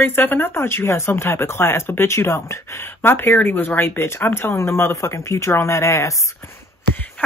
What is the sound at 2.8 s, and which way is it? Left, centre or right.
Speech, left.